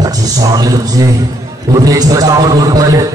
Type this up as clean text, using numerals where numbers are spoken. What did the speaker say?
अच्छी शॉट लेकिन उठे चावर गोलकीपर।